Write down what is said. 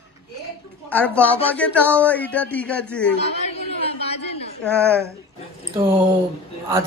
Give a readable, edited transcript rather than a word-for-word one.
আর বাবাকে দাও, এটা ঠিক আছে। হ্যাঁ, তো আজ।